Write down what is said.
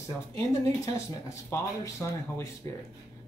Himself in the New Testament as Father, Son, and Holy Spirit.